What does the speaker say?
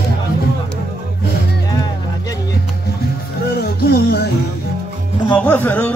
Bamakɔ fɛrɛ.